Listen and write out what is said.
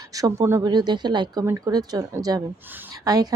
সম্পূর্ণ ভিডিও দেখে like comment করে যাবেন। আর এখানে।